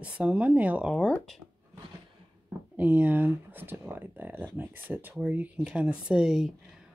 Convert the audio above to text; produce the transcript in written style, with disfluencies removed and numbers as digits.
Some of my nail art. And let's do it like that. That makes it to where you can kind of see.